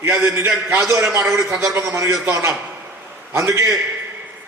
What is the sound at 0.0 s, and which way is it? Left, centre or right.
A man's voice, right.